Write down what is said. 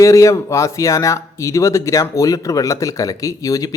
ബിവേറിയ bassiana 20 gram 1 litre വെള്ളത്തിൽ കലക്കി യോജിപ്പിച്ച്.